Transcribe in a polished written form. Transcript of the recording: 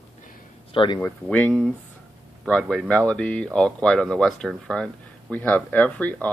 Starting with Wings, Broadway Melody, All Quiet on the Western Front. We have every